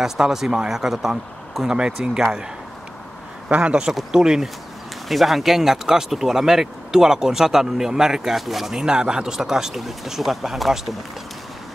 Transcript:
Talsimaan ja katsotaan, kuinka meitsin käy. Vähän tossa kun tulin, niin vähän kengät kastu tuolla. Tuolla kun on satanut, niin on märkää tuolla, niin nää vähän tuosta kastu nyt. Sukat vähän kastu, mutta.